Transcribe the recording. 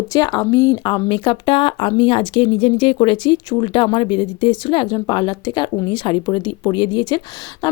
হচ্ছে আমি মেকআপটা আমি আজকে নিজে নিজেই করেছি। চুলটা আমার বেঁধে দিতে এসেছিলো একজন পার্লার থেকে, আর উনি শাড়ি পরিয়ে দিয়েছেন। তো।